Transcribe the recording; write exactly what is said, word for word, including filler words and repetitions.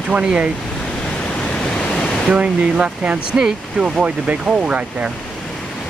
twenty-eight, doing the left-hand sneak to avoid the big hole right there.